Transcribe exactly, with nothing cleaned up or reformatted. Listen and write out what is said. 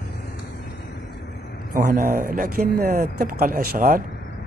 وهنا لكن تبقى الأشغال.